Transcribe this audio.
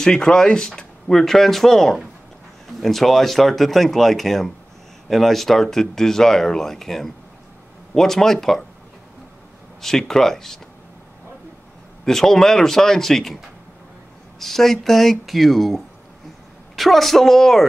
See Christ, we're transformed. And so I start to think like him, and I start to desire like him. What's my part? Seek Christ. This whole matter of sign seeking. Say thank you. Trust the Lord.